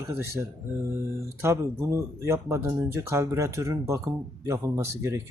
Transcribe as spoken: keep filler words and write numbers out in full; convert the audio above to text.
Arkadaşlar e, tabi bunu yapmadan önce karbüratörün bakım yapılması gerekiyor.